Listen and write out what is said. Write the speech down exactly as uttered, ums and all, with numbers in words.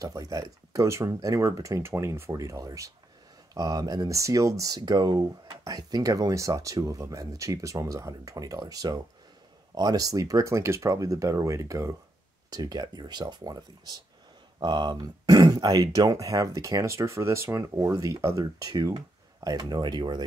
Stuff like that. It goes from anywhere between twenty and forty dollars. Um, and then the sealeds go, I think I've only saw two of them, and the cheapest one was a hundred twenty dollars. So honestly, BrickLink is probably the better way to go to get yourself one of these. Um, I don't have the canister for this one or the other two. I have no idea where they